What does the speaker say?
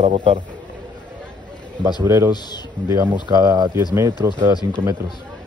Botar. Basureros, digamos, cada 10 metros, cada 5 metros.